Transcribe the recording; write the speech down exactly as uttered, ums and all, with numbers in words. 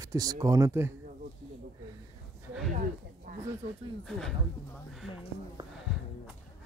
Τι σηκώνεται. 不是说最最晚到一点吗？没有。